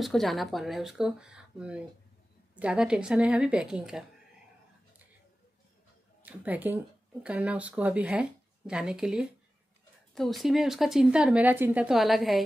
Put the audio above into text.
उसको जाना पड़ रहा है। उसको ज़्यादा टेंशन है अभी पैकिंग का, पैकिंग करना उसको अभी है जाने के लिए, तो उसी में उसका चिंता और मेरा चिंता तो अलग है।